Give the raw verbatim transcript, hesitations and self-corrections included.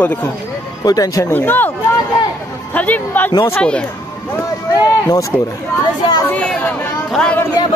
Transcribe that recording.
देखो कोई टेंशन नहीं है, नो स्कोर है, नो स्कोर है।